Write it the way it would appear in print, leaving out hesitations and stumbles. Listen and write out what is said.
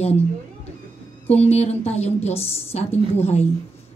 Kung meron tayong Diyos sa ating buhay.